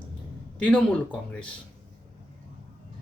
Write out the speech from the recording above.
Trinamool Congress.